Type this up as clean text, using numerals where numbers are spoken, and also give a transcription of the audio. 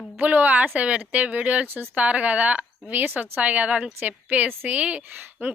డబ్బులు ఆశ పెడితే వీడియోలు చూస్తారు కదా, వ్యూస్ వచ్చాయి కదా అని చెప్పేసి.